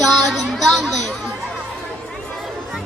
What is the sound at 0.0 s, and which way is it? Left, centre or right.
Music, centre.